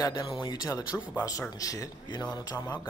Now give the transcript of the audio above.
Goddamn it, when you tell the truth about certain shit, you know what I'm talking about?